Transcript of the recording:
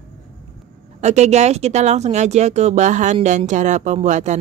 Oke guys, kita langsung aja ke bahan dan cara pembuatan.